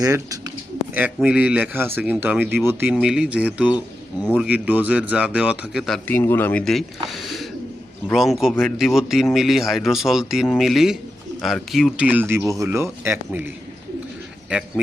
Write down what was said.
1 মিলি লেখা আছে, কিন্তু আমি দিব 3 মিলি, যেহেতু মুরগির ডোজের যা দেওয়া থাকে তার 3 গুণ আমি দেই। ব্রঙ্কোভেট দিব 3 মিলি, হাইড্রোসল 3 মিলি, আর কিউটিল দিব হলো 1 মিলি। 1।